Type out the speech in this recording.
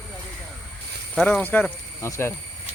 സാറേ നമസ്കാരം. നമസ്കാരം.